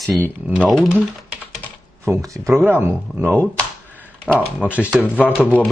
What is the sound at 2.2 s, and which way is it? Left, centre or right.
Speech, right.